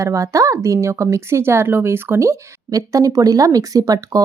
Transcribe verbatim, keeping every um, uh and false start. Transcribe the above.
తర్వాత దీన్ని ఒక మిక్సీ జార్లో వేసుకొని మెత్తని పొడిలా మిక్సీ పట్టుకో.